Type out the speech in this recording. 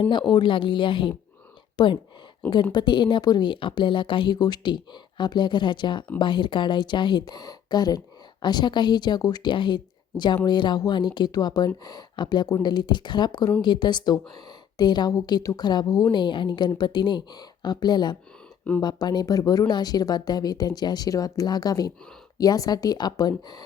ओढ लागलेली आहे. पण गणपती येण्यापूर्वी आपल्याला काही गोष्टी आपल्या घराच्या बाहेर काढायच्या आहेत, कारण अशा काही ज्या गोष्टी आहेत ज्यामुळे राहू आणि केतू आपण आपल्या कुंडलीतील खराब करून घेत असतो, ते राहू केतू खराब होऊ नये आणि गणपतीने आपल्याला बाप्पाने भरभरून आशीर्वाद द्यावे, त्यांचे आशीर्वाद लागावे, यासाठी आपण.